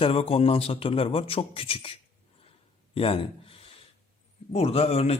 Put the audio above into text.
Ve kondansatörler var. Çok küçük. Yani burada örnek.